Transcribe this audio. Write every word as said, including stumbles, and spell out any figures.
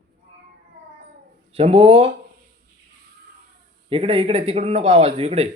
शंभू, इकडे इकडे, तिकडून नको आवाज देऊ, इकडे.